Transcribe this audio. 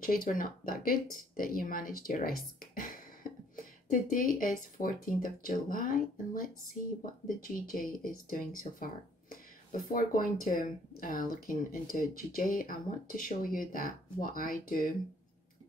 Trades were not that good, that you managed your risk. Today is 14th of July, and let's see what the GJ is doing so far. Before going to looking into GJ, I want to show you that what I do.